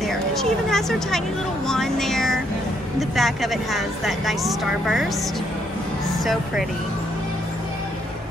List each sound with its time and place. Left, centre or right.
0.0 s a woman's voice: centre